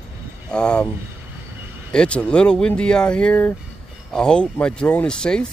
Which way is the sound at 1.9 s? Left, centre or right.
Centre.